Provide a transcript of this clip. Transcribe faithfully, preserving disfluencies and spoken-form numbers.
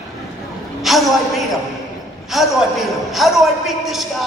How do I beat him? How do I beat him? How do I beat this guy?